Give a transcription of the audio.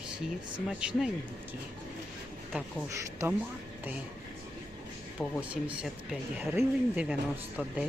Всі смачненькі. Також томати по 85 гривень 99.